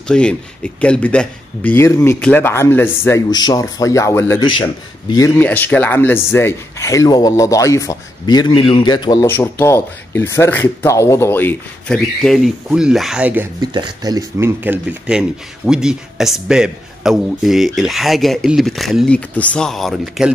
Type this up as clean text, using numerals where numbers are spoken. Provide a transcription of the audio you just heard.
الكلب ده بيرمي كلاب عامله إزاي، وشها رفيع ولا دشم، بيرمي اشكال عامله إزاي، حلوة ولا ضعيفة، بيرمي لونجات ولا شرطات، الفرخ بتاعه وضعه إيه. فبالتالي كل حاجة بتختلف من كلب لتاني، ودي أسباب أو الحاجة اللي بتخليك تسعر الكلب.